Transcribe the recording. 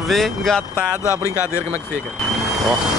Ver engatado a brincadeira como é que fica. Ó.